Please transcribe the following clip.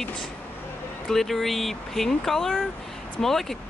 Glittery pink color. It's more like a